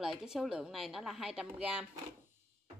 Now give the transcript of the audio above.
Lại cái số lượng này nó là 200 g.